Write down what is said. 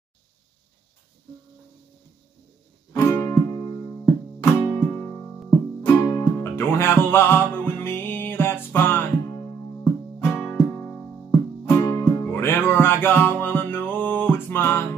I don't have a lot, but with me that's fine. Whatever I got, well, I know it's mine.